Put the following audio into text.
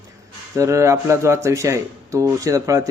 तर आपला जो आजचा विषय आहे तो सीताफळातील.